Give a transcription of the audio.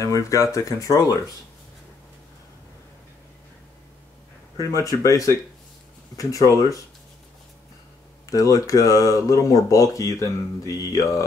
And we've got the controllers. Pretty much your basic controllers. They look a little more bulky than the